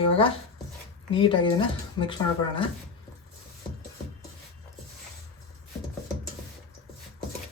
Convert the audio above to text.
ಇವಾಗ ನೀಟಾಗಿ ಇದನ್ನು ಮಿಕ್ಸ್ ಮಾಡ್ಕೊಳ್ಳೋಣ.